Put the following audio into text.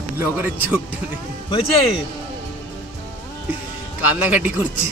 ব্লগারের চোখটা হয়েছে, কান্নাকাটি করছে।